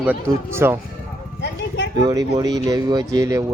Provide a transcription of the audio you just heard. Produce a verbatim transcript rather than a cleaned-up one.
બધું જ છે. દોડી બોડી લેવી હોય, જે લેવું.